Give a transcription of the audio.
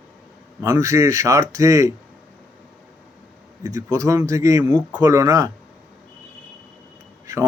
মানুষের স্বার্থে যদি প্রথম থেকেই মুখ খোলো না।